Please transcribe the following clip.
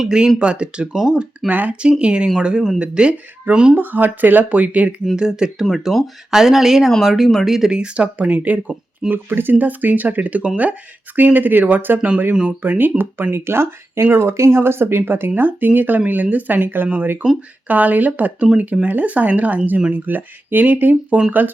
Green பார்த்துட்ருக்கோம். Matching இயரிங்கோடவே வந்துடுது. ரொம்ப ஹாட் சேலாக போயிட்டே இருக்குது இந்த செட்டு மட்டும். அதனாலேயே நாங்கள் மறுபடியும் மறுபடியும் இதை ரீஸ்டாக் பண்ணிகிட்டே இருக்கோம். உங்களுக்கு பிடிச்சிருந்தா ஸ்க்ரீன்ஷாட் எடுத்துக்கோங்க. ஸ்க்ரீனில் தெரியிற வாட்ஸ்அப் நம்பரையும் நோட் பண்ணி புக் பண்ணிக்கலாம். எங்களோட ஒர்க்கிங் ஹவர்ஸ் அப்படின்னு பார்த்தீங்கன்னா, திங்கக்கிழமையிலேருந்து சனிக்கிழமை வரைக்கும் காலையில் 10 மணிக்கு மேலே சாயந்தரம் 5 மணிக்குள்ளே. Any time phone calls.